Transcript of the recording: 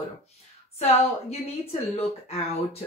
So you need to look out.